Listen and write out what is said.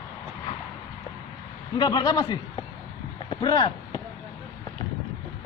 Enggak berat apa sih? Berat.